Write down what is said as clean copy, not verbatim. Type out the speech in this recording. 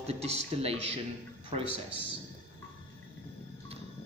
The distillation process.